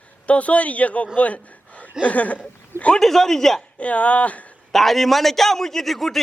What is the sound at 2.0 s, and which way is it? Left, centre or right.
Speech, left.